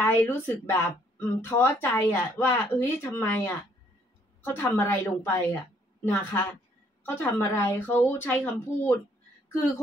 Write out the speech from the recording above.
รู้สึกแบบท้อใจอ่ะว่าเฮ้ยทำไมอ่ะ เขาทำอะไรลงไปอ่ะนะคะเขาทำอะไรเขาใช้คำพูดคือ